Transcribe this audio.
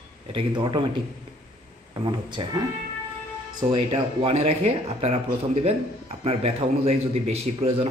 এটা কিন্তু অটোমেটিক এমন হচ্ছে। হ্যাঁ, সো এটা ওয়ানে রেখে আপনারা প্রথম দিবেন। আপনার ব্যথা অনুযায়ী যদি বেশি প্রয়োজন।